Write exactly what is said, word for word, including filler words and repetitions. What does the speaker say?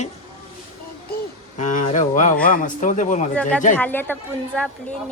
हा, अरे वा वा, मस्त होते बोल माझा. जय जय. झाली आता पुंजा आपली.